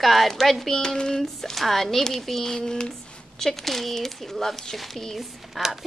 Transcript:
Got red beans, navy beans, chickpeas. He loves chickpeas.